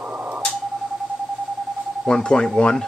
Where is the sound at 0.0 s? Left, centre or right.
Right.